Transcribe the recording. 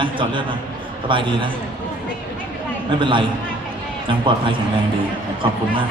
เจาะเลือดมาสบายดีนะ ไม่เป็นไร ยังปลอดภัยแข็งแรงดี ขอบคุณมาก